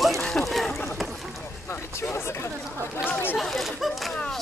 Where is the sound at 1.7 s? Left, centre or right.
Left.